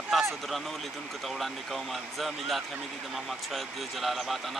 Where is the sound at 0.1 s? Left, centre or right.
Centre.